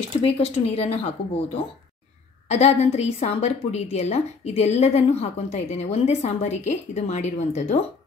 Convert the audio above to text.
ಎಷ್ಟು ಬೇಕಷ್ಟು ನೀರನ್ನು ಹಾಕಬಹುದು. ಅದಾದ ನಂತರ ಈ ಸಾಂಬಾರು ಪುಡಿ ಇದೆಯಲ್ಲ, ಇದೆಲ್ಲದನ್ನು ಹಾಕೊತಾ ಇದ್ದೇನೆ. ಒಂದೇ ಸಾಂಬಾರಿಗೆ ಇದು ಮಾಡಿರುವಂಥದ್ದು.